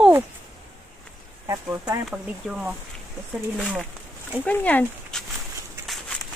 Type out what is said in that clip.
Tapos, paano pag video mo? Sa sarili mo. Ay, ganyan.